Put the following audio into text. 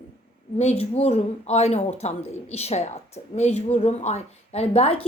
Mecburum aynı ortamdayım, iş hayatı. Mecburum aynı. Yani belki.